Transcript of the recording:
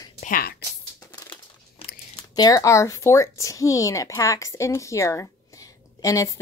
Packs. There are 14 packs in here, and it's